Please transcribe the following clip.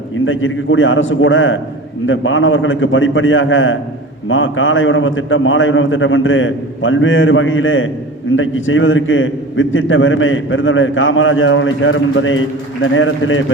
இன்றைக்கு இருக்கக்கூடிய அரசு கூட இந்த மாணவர்களுக்கு படிப்படியாக காலை உணவு திட்டம், மாலை உணவு திட்டம் என்று பல்வேறு வகையிலே இன்றைக்கு செய்வதற்கு வித்திட்ட பெருமை பெருந்தலைவர் காமராஜர் அவர்களை சேரும் என்பதை இந்த நேரத்திலே.